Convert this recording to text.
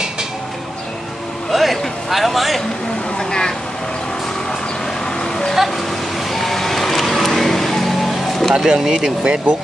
เฮ้ยถ่ายทำไม โฆษณา ถ้าเรื่องนี้ถึงเฟซบุ๊ก